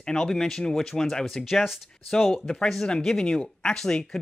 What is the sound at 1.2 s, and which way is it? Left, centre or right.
Speech, centre.